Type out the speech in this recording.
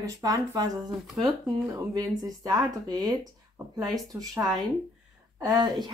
Gespannt, was es im vierten, um wen es sich da dreht. A Place to Shine. Ich